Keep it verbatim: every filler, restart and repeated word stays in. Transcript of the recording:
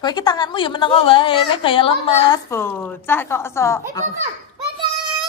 Kowe iki tanganmu ya meneng wae, kowe gaya lemes, bocah kok sok.